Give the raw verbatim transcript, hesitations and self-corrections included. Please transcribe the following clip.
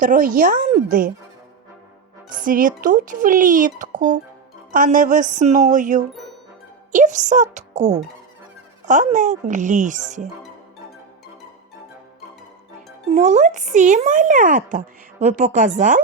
Троянди цвітуть влітку, а не весною, і в садку, а не в лісі. Молодці, малята! Ви показали.